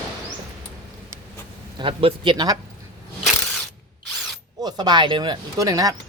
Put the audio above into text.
นะครับเบอร์17นะครับ โอ้สบายเลยเนี่ยอีกตัวหนึ่งนะครับ